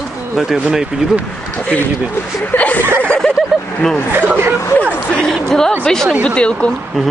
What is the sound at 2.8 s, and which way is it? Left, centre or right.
Speech, right.